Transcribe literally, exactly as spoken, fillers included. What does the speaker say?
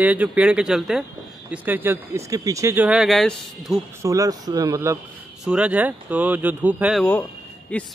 ये जो पेड़ के चलते इसके चल, इसके पीछे जो है गाइस धूप, सोलर मतलब सूरज है, तो जो धूप है वो इस।